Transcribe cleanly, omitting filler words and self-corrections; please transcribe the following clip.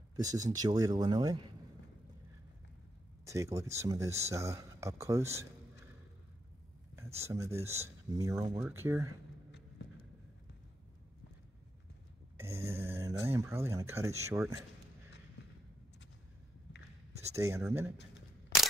This is in Joliet, Illinois. Take a look at some of this up close. At some of this mural work here. And I am probably going to cut it short to stay under a minute.